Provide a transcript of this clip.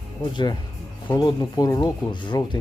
Отже, в холодну пору року, жовтень.